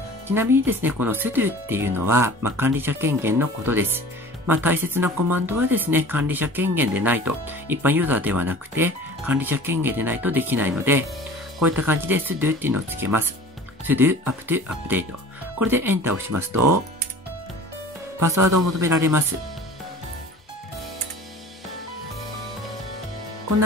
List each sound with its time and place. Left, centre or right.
0.3 s speech: centre
16.5 s speech: right
18.3 s a man's voice: right